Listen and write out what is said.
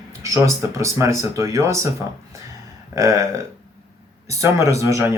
Шосте про смерть святого Йосифа. Сьоме розважання.